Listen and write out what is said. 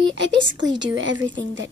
I basically do everything that